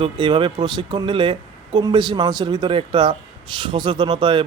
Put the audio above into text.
এইভাবে প্রশিক্ষণ নিলে কম বেশি মানুষের ভিতরে একটা সচেতনতা।